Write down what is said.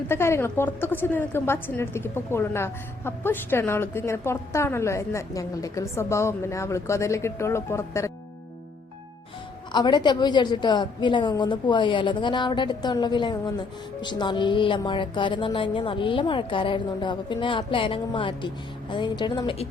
അങ്ങനത്തെ കാര്യങ്ങൾ പുറത്തൊക്കെ ചെന്ന് നിൽക്കുമ്പോൾ അച്ഛന്റെ അടുത്തേക്ക് പൊക്കോളുണ്ടാ. അപ്പോൾ ഇഷ്ടമാണ് അവൾക്ക് ഇങ്ങനെ പുറത്താണല്ലോ എന്ന ഞങ്ങളുടെയൊക്കെ ഒരു സ്വഭാവം. പിന്നെ അവൾക്കും അതല്ലേ കിട്ടുള്ളൂ പുറത്തിറങ്ങി. അവിടെ എത്തിയപ്പോൾ വിചാരിച്ചിട്ടോ വിലങ്ങൻകുന്ന് പോയാലോ, കാരണം അവിടെ അടുത്തുള്ള വിലങ്ങൻകുന്ന്. പക്ഷെ നല്ല മഴക്കാരെന്ന് പറഞ്ഞു കഴിഞ്ഞാൽ നല്ല മഴക്കാരായിരുന്നു. അപ്പോൾ പിന്നെ ആ പ്ലാൻ അങ്ങ് മാറ്റി. അത് കഴിഞ്ഞിട്ടാണ് നമ്മൾ.